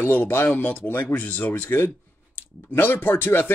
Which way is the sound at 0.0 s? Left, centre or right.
Left.